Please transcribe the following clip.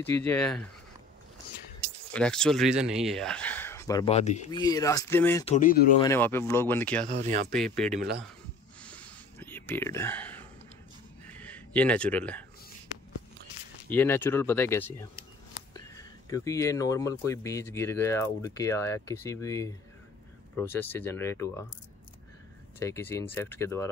चीज़ें हैं और एक्चुअल रीज़न नहीं है यार, बर्बादी। ये रास्ते में थोड़ी दूर मैंने वहाँ पे व्लॉग बंद किया था और यहाँ पे पेड़ मिला। ये पेड़ है, ये नेचुरल है। ये नेचुरल पता है कैसी है? क्योंकि ये नॉर्मल कोई बीज गिर गया, उड़ के आया, किसी भी प्रोसेस से जनरेट हुआ, चाहे किसी इंसेक्ट के द्वारा।